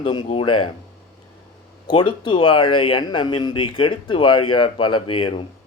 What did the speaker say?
கூட கொடுத்து வாழ எண்ணமின்றி கெடுத்து வாழ்கிறார் பல பேரும்.